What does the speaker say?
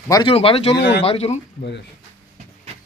বাইরে চলুন, বাইরে চলুন, বাইরে চলুন। বাইরে।